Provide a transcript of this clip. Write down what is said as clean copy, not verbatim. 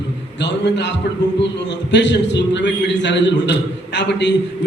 Government hospital గుంటూరులో ఉన్నంత patients private medical కాలేజీలు ఉండరు. కాబట్టి.